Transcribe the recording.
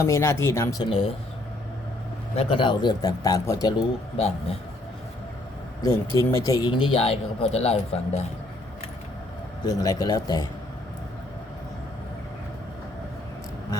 มีหน้าที่นำเสนอ แล้วก็เล่าเรื่องต่างๆ พอจะรู้บ้างนะ เรื่องจริงไม่ใช่อิงนิยายก็พอจะเล่าให้ฟังได้ เรื่องอะไรก็แล้วแต่